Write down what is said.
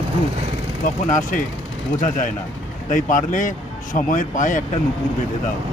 কখন আসে বোঝা যায় না, তাই পারলে সময়ের পায়ে একটা নুপুর বেঁধে দাও।